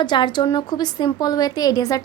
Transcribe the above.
যার জন্য খুবই সিম্পল ওয়েতে এই ডেজার্ট।